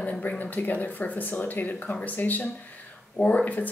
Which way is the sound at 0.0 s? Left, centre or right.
Left.